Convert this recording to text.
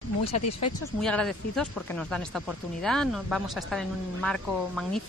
Muy satisfechos, muy agradecidos porque nos dan esta oportunidad. Vamos a estar en un marco magnífico.